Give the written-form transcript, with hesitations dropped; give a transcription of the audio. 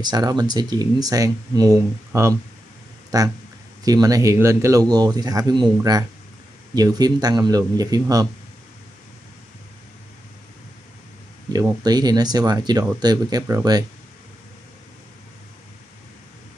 Sau đó mình sẽ chuyển sang nguồn home tăng. Khi mà nó hiện lên cái logo thì thả phím nguồn ra, giữ phím tăng âm lượng và phím home. Giữ một tí thì nó sẽ vào chế độ TWRP.